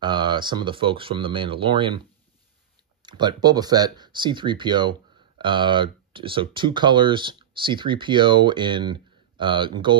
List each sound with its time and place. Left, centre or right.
0.0 s speech: centre
3.0 s speech: centre